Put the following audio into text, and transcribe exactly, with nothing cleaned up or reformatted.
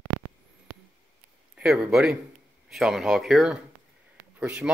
Hey everybody, Shaman Hawk here for Shaman.